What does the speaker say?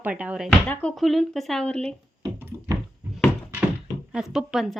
कपाट आवरायचं. दाखव खुलून कसं आवरले. आज पप्पांचं.